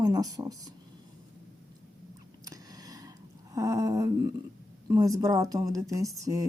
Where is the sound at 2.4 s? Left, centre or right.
Centre.